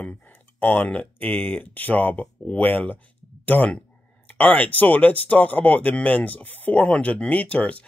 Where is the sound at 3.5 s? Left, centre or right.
Left.